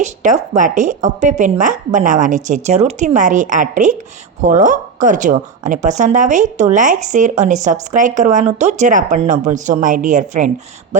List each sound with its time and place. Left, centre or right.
0.0 s a woman's voice: right